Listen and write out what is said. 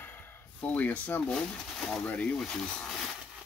Fully assembled already, which is